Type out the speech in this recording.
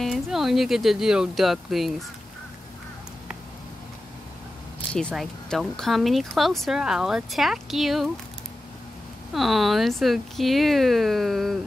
Oh, look at the little ducklings. She's like, don't come any closer, I'll attack you. Oh, they're so cute.